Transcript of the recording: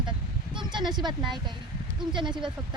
तुमच्या नशिबात नाही काही, तुमच्या नशिबात फक्त.